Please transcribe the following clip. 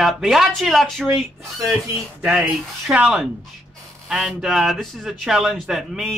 The Archie Luxury 30-Day Challenge. And this is a challenge that me